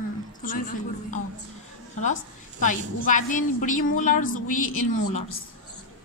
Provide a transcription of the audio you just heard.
نشوف خلاص. طيب، وبعدين ال premolars وال molars.